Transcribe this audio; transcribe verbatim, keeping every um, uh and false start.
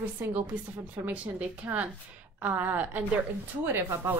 single piece of information they can, uh, and they're intuitive about.